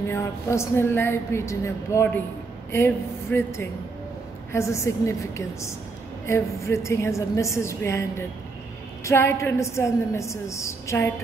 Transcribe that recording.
Your personal life, be it in your body, everything has a significance. Everything has a message behind it. Try to understand the message. Try to